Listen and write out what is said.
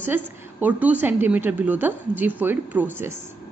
Or 2 cm below the xiphoid process.